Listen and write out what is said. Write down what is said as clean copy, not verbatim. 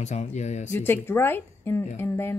Downtown. Yeah. You take right and then.